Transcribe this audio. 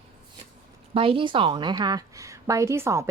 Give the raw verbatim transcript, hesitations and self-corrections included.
ใบที่สองนะคะ ใบที่สอง